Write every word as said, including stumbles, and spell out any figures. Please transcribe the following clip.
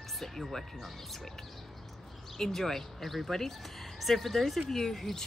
That you're working on this week. Enjoy, everybody. So for those of you who